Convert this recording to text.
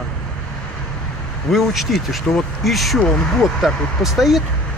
Вы учтите, что вот еще он год так вот постоит.